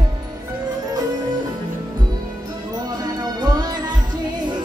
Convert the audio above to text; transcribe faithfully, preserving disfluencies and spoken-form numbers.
No matter what I did.